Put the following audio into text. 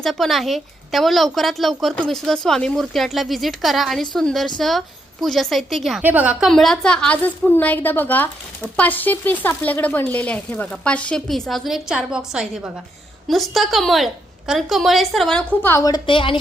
पण आहे. त्यामुळे लवकरात लवकर तुम्ही सुद्धा स्वामी मूर्ती आर्टला व्हिजिट करा आणि सुंदरसं पूजा साहित्य घ्या. हे बघा, कमळाचा आजच पुन्हा एकदा बघा 500 पीस आपल्याकडे बनलेले आहेत. हे बघा, 500 पीस, अजून एक 4 बॉक्स आहेत. हे बघा, नुसतं कमळ, कारण कमळ हे सर्वांना खूप आवडते आणि.